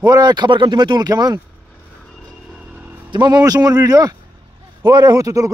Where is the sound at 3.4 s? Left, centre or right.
Right.